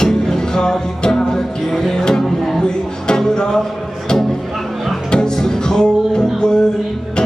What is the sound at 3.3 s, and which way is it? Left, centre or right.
Music, left.